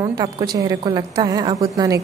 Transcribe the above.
आपको चेहरे को लगता है आप उतना।